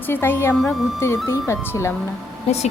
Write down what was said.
তাই আমরা ঘুরতে যেতেই পারছিলাম না।